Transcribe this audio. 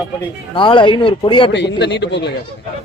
4500 கொடியாட்டு. இந்த நீட்டு போக்குல.